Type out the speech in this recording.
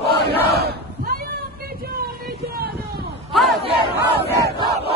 پیام به جان جانان. حاضر حاضر.